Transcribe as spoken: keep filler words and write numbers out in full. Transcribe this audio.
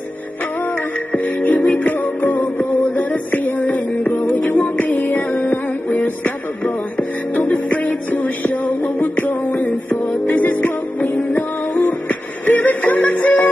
Oh, here we go, go, go, let us heal and grow. You won't be alone, we're unstoppable. Don't be afraid to show what we're going for. This is what we know. Here we come back to life.